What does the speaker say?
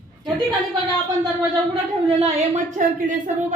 या ठिकाणी बघा, आपण दरवाजा उघडा ठेवलेला आहे. मच्छर, किडे सर्व.